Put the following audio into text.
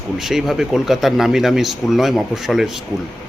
সেইভাবে কলকাতার নামি দামি স্কুল নয় মফস্বলের স্কুল।